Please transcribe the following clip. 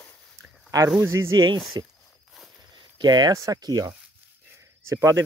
A ruziziense, que é essa aqui, ó. Você pode